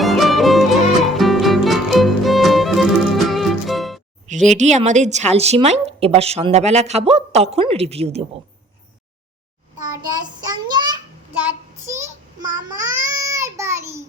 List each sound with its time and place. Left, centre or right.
0.0 s music: centre
4.3 s a woman's voice: right
10.7 s child singing: centre